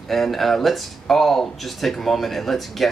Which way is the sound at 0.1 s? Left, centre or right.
Centre.